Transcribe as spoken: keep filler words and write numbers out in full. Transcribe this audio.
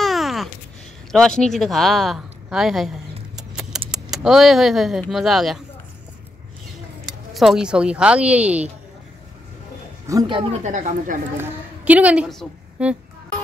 रोशनी च दिखा। हाय हाय हाय, ओए होए होए होए, मज़ा आ गया। सौगी सौगी खा गई। ਹੁਣ ਕਹਿੰਦੀ ਮੈਂ ਤੇਰਾ ਕੰਮ ਛੱਡ ਦੇਣਾ। ਕਿਹਨੂੰ ਕਹਿੰਦੀ? ਪਰਸੋਂ। ਹੂੰ।